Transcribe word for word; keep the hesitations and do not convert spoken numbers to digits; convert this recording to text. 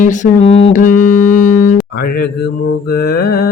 சென்று அழகு முக.